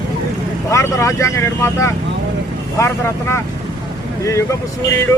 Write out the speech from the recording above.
భారత రాజ్యాంగ నిర్మాత, భారతరత్న, ఈ యుగపు సూర్యుడు.